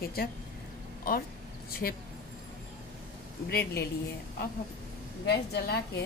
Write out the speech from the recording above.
Ketchup और 6 bread ले लिए। अब हम गैस जला के।